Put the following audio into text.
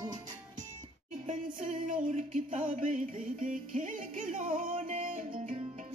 Pencil और किताबें दे दे खेल खिलौने।